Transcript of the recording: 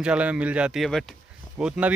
में मिल जाती है, बट वो उतना भी।